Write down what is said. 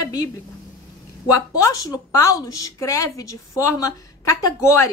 Bíblico. O apóstolo Paulo escreve de forma categórica.